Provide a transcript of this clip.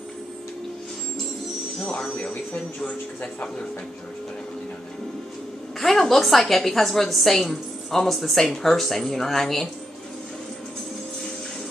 Who are we? Are we Fred and George? Because I thought we were Fred and George, but I don't really know now. Kind of looks like it because we're the same, almost the same person, you know what I mean?